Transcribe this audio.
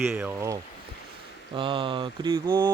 예요. 그리고.